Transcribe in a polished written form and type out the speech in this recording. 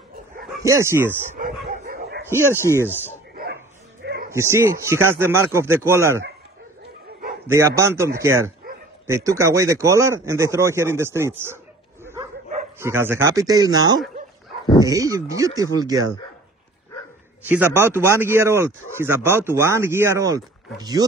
Here she is. Here she is. You see, she has the mark of the collar. They abandoned her. They took away the collar and they throw her in the streets. She has a happy tail now. Hey, you beautiful girl. She's about 1 year old. She's about 1 year old. Beautiful.